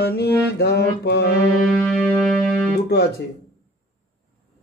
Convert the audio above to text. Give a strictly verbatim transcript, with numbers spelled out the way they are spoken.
নি ধা পা, দুটো আছে।